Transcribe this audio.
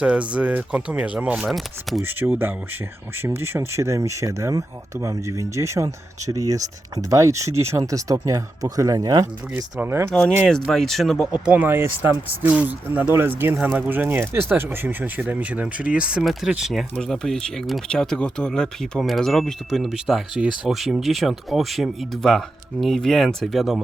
Z kątomierzem, moment. Spójrzcie, udało się. 87,7. O, tu mam 90, czyli jest 2,3 stopnia pochylenia. Z drugiej strony. No nie jest 2,3, no bo opona jest tam z tyłu, na dole zgięta, na górze nie. Jest też 87,7, czyli jest symetrycznie. Można powiedzieć, jakbym chciał tego to lepiej pomiar zrobić, to powinno być tak, czyli jest 88,2. Mniej więcej, wiadomo.